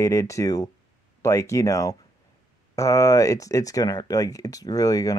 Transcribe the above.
To, like, you know, it's gonna, like, it's really gonna.